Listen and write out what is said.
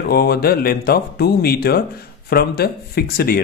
Over the length of 2 meter from the fixed end.